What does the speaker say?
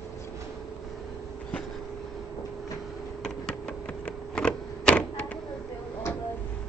I put the all the.